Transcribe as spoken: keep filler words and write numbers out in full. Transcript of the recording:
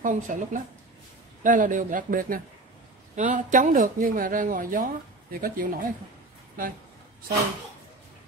Không sợ lúc lắc. Đây là điều đặc biệt nè. Nó chống được nhưng mà ra ngoài gió thì có chịu nổi hay không? Đây, xoay.